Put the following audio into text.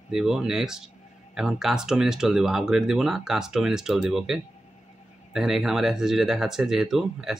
দিব, নেক্সট। এখন custom install দিব, আপগ্রেড দিব না, কাস্টম ইনস্টল দিব। ওকে, দেখেন এখানে আমার এসএসডিটা দেখাচ্ছে, যেহেতু।